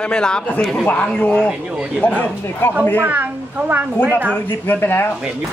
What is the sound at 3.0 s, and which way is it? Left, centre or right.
A woman's voice, right.